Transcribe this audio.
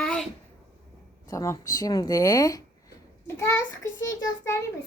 Tamam şimdi Bir tane squishy'yi göstereyim mi?